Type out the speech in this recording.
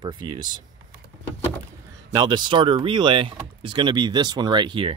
Fuse. Now the starter relay is going to be this one right here.